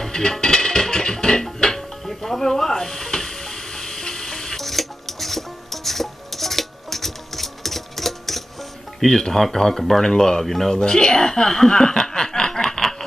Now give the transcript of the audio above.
He probably was. You just a hunk of burning love, you know that? Yeah.